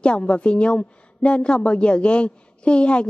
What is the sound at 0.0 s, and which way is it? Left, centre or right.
A woman's voice, left.